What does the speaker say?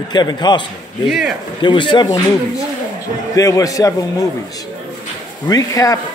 Kevin Costner. There were several movies. There were several movies. Recap.